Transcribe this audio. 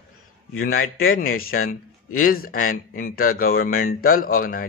United Nations is an intergovernmental organization.